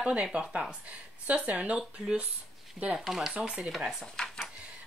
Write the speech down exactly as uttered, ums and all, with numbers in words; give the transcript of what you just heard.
Pas d'importance. Ça, c'est un autre plus de la promotion Célébration.